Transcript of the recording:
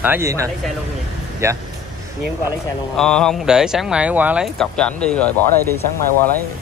Hả gì nè? Lấy xe luôn vậy? Dạ. Nhiên qua lấy xe luôn không? Không, để sáng mai qua lấy cọc cho ảnh đi rồi bỏ đây đi, sáng mai qua lấy.